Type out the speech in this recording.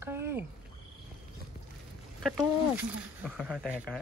Cái tu. Tè cái.